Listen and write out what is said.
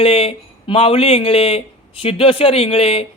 Mauli Ingale, Siddheshwar Ingale.